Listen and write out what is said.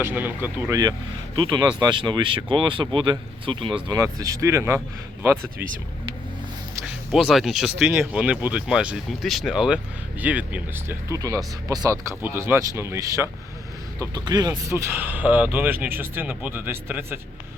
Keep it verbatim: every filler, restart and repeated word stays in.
Номенклатура є. Тут у нас значно вище колесо буде. Тут у нас дванадцять чотири на двадцять вісім. По задній частині вони будуть майже ідентичні, але є відмінності. Тут у нас посадка буде значно нижча. Тобто кліренс тут е, до нижньої частини буде десь тридцять.